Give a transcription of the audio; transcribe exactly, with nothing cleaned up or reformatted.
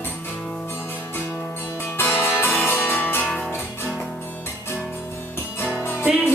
Tem